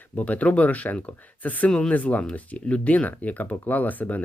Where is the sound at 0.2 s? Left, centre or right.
Left.